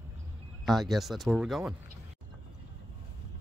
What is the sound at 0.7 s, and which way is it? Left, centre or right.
Speech, centre.